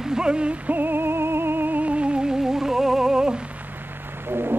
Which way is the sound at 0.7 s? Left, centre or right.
Right.